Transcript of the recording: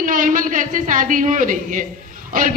Normal घर से शादी हो रही है और।